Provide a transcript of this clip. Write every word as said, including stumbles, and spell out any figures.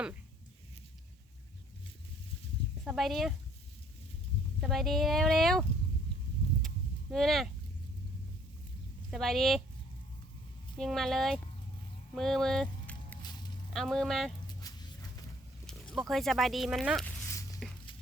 สบายดีอะ สบายดีเร็วเร็ว มือน่ะ สบายดี ยิงมาเลย มือมือ เอามือมา บ่เคยสบายดีมันเนาะ